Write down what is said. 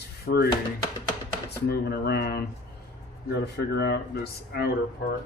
Free. It's moving around. Got to figure out this outer part.